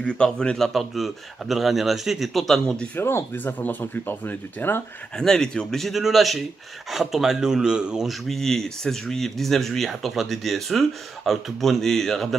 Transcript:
Lui parvenait de la part de Abdelghani Rachdi était totalement différente des informations qui lui parvenaient du terrain. هنا il était obligé de le lâcher. حطوا مع الاول en juillet, 16 juillet, 19 juillet, حطوا في la DDSE. Tebboune et.